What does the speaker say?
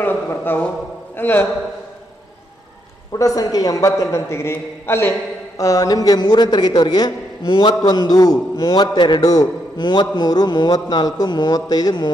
ಅಂತ ಬರ್ತಾವು. ಅಲ್ಲ, ಪುಟ ಸಂಖ್ಯೆ 88 ಅಂತಿಗ್ರಿ. ಅಲ್ಲಿ ನಿಮಗೆ ಮೂರನೇ ತರಗತಿಯವರಿಗೆ 31, 32, 33, 34, 35.